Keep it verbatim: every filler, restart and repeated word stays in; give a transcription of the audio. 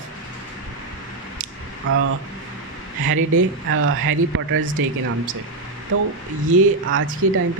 Harry Day, Harry Potter's Day के नाम से। तो ये आज के टाइम पे।